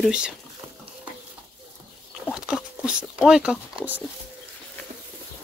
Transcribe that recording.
Вот как вкусно. Ой, как вкусно.